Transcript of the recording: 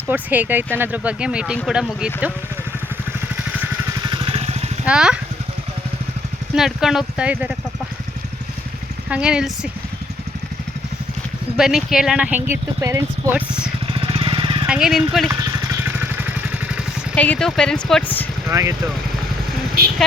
Sports ಹೇಗಾಯ್ತು ಅನ್ನೋದ್ರ ಬಗ್ಗೆ ಮೀಟಿಂಗ್ ಕೂಡ ಮುಗೀತು. ನಡ್ಕೊಂಡು ಹೋಗ್ತಾ ಇದ್ದಾರೆ ಪಾಪ. ಹಾಗೆ ನಿಲ್ಲಿಸಿ, ಬನ್ನಿ ಕೇಳೋಣ ಹೆಂಗಿತ್ತು ಪೇರೆಂಟ್ಸ್ ಸ್ಪೋರ್ಟ್ಸ್. ಹಾಗೆ ನಿಂತ್ಕೊಳ್ಳಿ. ಹೇಗಿತ್ತು ಪೇರೆಂಟ್ಸ್ ಸ್ಪೋರ್ಟ್ಸ್? ಚೆನ್ನಾಗಿತ್ತು.